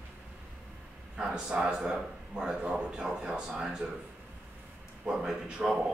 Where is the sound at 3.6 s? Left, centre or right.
Centre.